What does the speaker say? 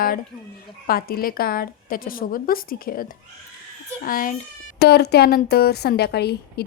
पातीले काढ, त्याच्यासोबत बसती खेळत. अँड तर त्यानंतर संध्याकाळी.